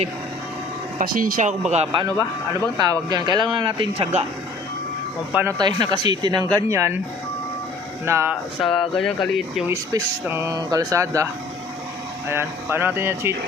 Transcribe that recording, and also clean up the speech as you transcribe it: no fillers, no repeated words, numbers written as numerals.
Pasensya kumbaga, paano ba? Ano bang tawag dyan? Kailangan natin tiyaga kung paano tayo nakasiti ng ganyan na sa ganyan kaliit yung space ng kalsada. Ayan, paano natin yan?